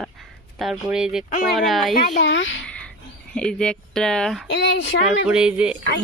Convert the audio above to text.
তারপরে এই যে কড়াই, এই যে একটা, তারপরে এই যে।